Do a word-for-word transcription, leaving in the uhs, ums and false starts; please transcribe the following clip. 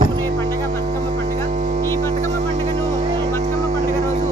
పండగ బతుకమ్మ పండుగ. ఈ బతుకమ్మ పండుగను బతుకమ్మ పండుగ రోజు.